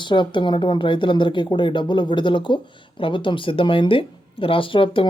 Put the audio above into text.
వ్యాప్తంగా ఉన్నటువంటి రైతులందరికీ కూడా ఈ డబ్బుల విడుదలకు ప్రభుత్వం సిద్ధమైంది. రాష్ట్ర వ్యాప్తంగా.